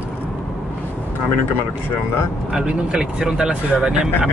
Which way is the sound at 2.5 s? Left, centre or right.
Centre.